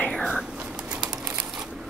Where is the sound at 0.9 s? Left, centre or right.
Centre.